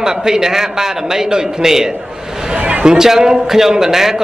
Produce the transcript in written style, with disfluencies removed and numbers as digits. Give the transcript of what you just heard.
អភិនិហាបារមីដូចគ្នា។ អញ្ចឹងខ្ញុំកណា។